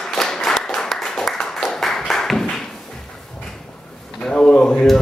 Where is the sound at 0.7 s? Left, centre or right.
Centre.